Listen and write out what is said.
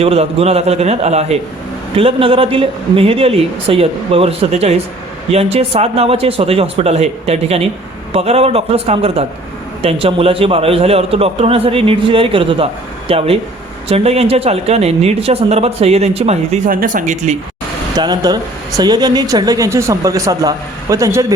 विरोधात गुन्हा दाखल करण्यात आला आहे. टिळक नगरातील मेहदी अली सय्यद, वय वर्ष 47, यांचे साद नावाचे स्वतःचे हॉस्पिटल आहे. त्या ठिकाणी पगारावर डॉक्टर्स काम करतात. त्यांच्या मुलाची 12वी झाल्यावर तो डॉक्टर होण्यासाठी नीटची तयारी करत होता. त्यावेळी चंडक यांच्या चालकाने नीटच्या संदर्भात सय्यद यांची माहिती सांगण्यास सांगितली. त्यानंतर सय्यद यांनी चंडक यांशी संपर्क साधला व त्यांच्यात.